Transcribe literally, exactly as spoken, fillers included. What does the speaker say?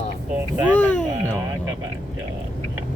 โค้งซ้ายไปขวา กระบะจอด